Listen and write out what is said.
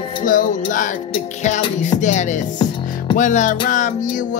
Flow like the Cali status. When I rhyme, you